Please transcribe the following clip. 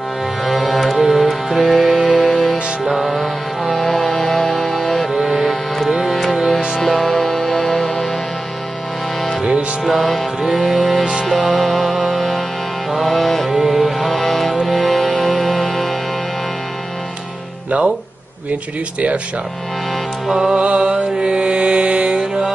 Hare Krishna, Hare Krishna, Krishna Krishna, Hare Hare. Now we introduce the F sharp. Hare.